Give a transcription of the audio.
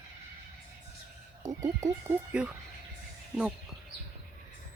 กุ๊กกุ๊กกุ๊กกุ๊กอยู่ นก